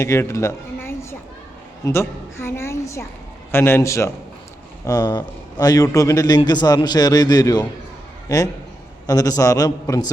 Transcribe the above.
കേട്ടില്ല. എന്തോ? ഹനാൻഷ. ആ യൂട്യൂബിന്റെ ലിങ്ക് സാറിന് ഷെയർ ചെയ്ത് തരുമോ? എന്നിട്ട് സാറ്.